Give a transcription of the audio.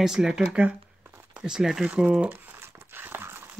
इस लेटर को।